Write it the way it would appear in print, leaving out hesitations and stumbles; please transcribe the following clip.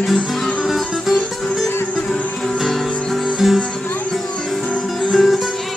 (no speech)